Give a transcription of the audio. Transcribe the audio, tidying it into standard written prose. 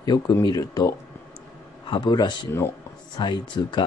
よく見ると、歯ブラシのサイズが。